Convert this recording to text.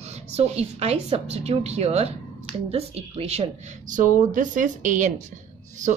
So if I substitute here in this equation, so this is an. So